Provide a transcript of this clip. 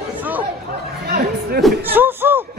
Su. Su, su.